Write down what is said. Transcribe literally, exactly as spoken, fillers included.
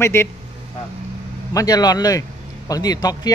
ไม่ติด ครับ มันจะหลอนเลยบางทีถอกเทีย